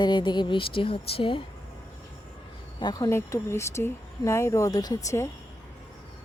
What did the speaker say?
এদিকে বৃষ্টি হচ্ছে, এখন একটু বৃষ্টি নাই, রোদ উঠেছে।